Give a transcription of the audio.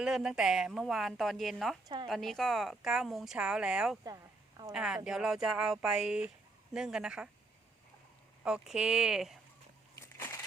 เริ่มตั้งแต่เมื่อวานตอนเย็นเนาะ ใช่ ตอนนี้ก็9 โมงเช้าแล้ว จ้ะเอา เดี๋ยวเราจะเอาไปนึ่งกันนะคะ โอเค